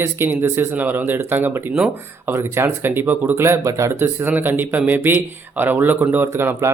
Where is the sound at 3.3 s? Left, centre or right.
Right.